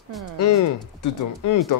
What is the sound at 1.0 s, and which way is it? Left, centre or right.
Speech, left.